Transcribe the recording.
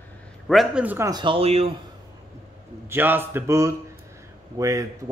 Redwing's gonna sell you just the boot with